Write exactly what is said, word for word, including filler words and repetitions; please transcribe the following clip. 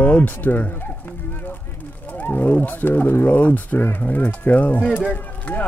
Roadster. Roadster, the Roadster. Way to go. See you, Dick. Yeah.